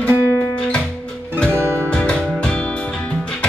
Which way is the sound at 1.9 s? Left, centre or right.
Centre.